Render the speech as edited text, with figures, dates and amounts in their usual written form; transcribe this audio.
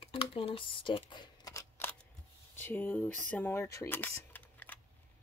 I'm gonna stick to similar trees.